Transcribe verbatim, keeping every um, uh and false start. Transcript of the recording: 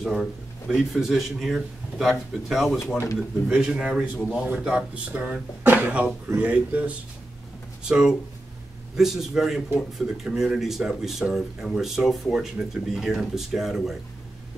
Our lead physician here. Doctor Patel was one of the, the visionaries, along with Doctor Stern, to help create this. So this is very important for the communities that we serve, and we're so fortunate to be here in Piscataway.